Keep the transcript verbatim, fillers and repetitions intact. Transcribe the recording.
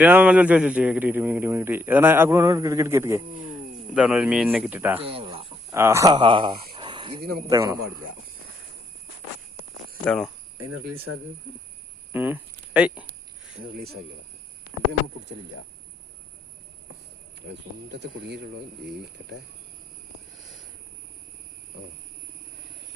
കിട്ടി, കിട്ടി, മീൻ കിട്ടി, മീൻ കിട്ടി. ഏതാണ്? ആ, കിട്ടി, കിട്ടി, കിട്ടി, കിട്ടി. ഇതാണ് ഒരു മീനിനെ കിട്ടിട്ടാ. ആ. ഇത് നമുക്ക് ഇതാണോ? പിടിക്കാൻ പാടില്ല. ഇതാണോ? അതിനെ റിലീസാക്ക്. ഉം. ഏയ്. അതിനെ റിലീസാക്കിയോ? ഇത് നമ്മൾ പിടിച്ചില്ല. അത് സുണ്ടത്തെ കുടുങ്ങിയിട്ടുള്ളൂ. ജീവിക്കട്ടെ. ആ.